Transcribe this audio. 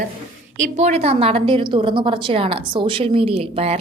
ഇപ്പോഴിതാ നടന്റെ ഒരു തുറന്നു പറച്ചിലാണ് സോഷ്യൽ മീഡിയയിൽ വൈറൽ.